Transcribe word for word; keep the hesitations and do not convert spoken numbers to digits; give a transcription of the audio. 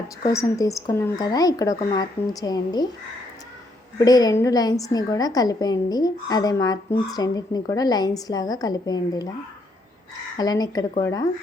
ఖర్చు కోసం తీసుకున్నాం కదా, ఇక్కడ ఒక మార్కింగ్ చేయండి. ఇప్పుడు ఈ రెండు లైన్స్ని కూడా కలిపేయండి. అదే మార్కింగ్స్ రెండింటిని కూడా లైన్స్ లాగా కలిపేయండి ఇలా. అలానే ఇక్కడ కూడా.